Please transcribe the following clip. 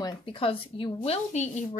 With, because you will be